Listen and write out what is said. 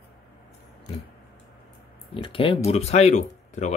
이렇게 무릎 사이로 들어갈.